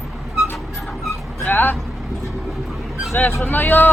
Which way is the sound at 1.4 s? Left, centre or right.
Left.